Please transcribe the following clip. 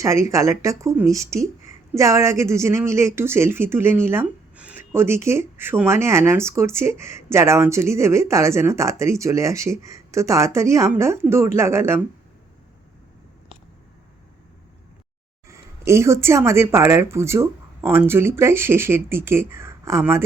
শাড়ির কালারটা খুব মিষ্টি। যাওয়ার আগে দুজনে মিলে একটু সেলফি তুলে নিলাম। ওদিকে সমানে অ্যানাউন্স করছে যারা অঞ্জলি দেবে তারা যেন তাড়াতাড়ি চলে আসে। তো তাড়াতাড়ি আমরা দৌড় লাগালাম। এই হচ্ছে আমাদের পাড়ার পুজো। অঞ্জলি প্রায় শেষের দিকে। আমাদের।